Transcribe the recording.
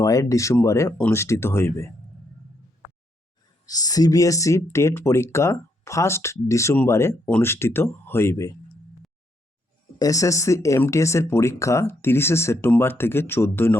9 ডিসেম্বরে অনুষ্ঠিত হইবে। সিবিএসই টেট পরীক্ষা 1 ডিসেম্বরে অনুষ্ঠিত হইবে। এসএসসি এমটিএসের পরীক্ষা 30শে সেপ্টেম্বর থেকে 14ই।